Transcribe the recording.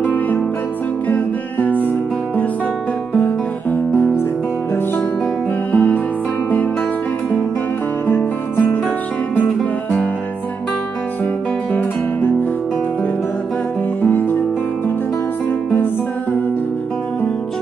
Il prezzo che adesso io sto per pagare. Se mi lasci non vale, se mi lasci non vale, se mi lasci non vale, se mi lasci non vale. Dentro quella valigia tutto il nostro passato, non ci.